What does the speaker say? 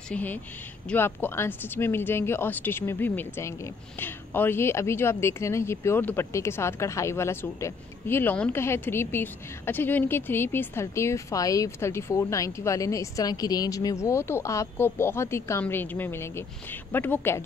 हैं जो आपको अनस्टिच में मिल जाएंगे और स्टिच में भी मिल जाएंगे। और ये अभी जो आप देख रहे हैं ना, ये प्योर दुपट्टे के साथ कढ़ाई वाला सूट है। ये लॉन का है, 3 पीस। अच्छा, जो इनके 3 पीस 35, 34, 90 वाले ना इस तरह की रेंज में, वो तो आपको बहुत ही कम रेंज में मिलेंगे, बट वो।